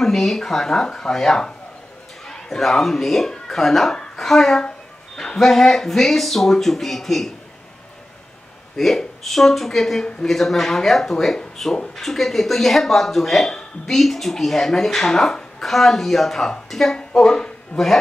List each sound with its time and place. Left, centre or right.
0.0 s speech: centre
4.6 s a sound: centre
5.4 s a man's voice: centre
8.7 s a man's voice: centre